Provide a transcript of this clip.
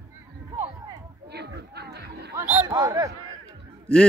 Yi.